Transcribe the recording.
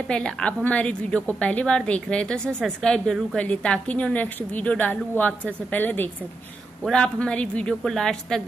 पहले आप हमारी वीडियो को पहली बार देख रहे हैं तो इसे सब्सक्राइब जरूर कर लिए ताकि जो नेक्स्ट वीडियो डालूँ वो आप सबसे पहले देख सकें और आप हमारी वीडियो को लास्ट तक।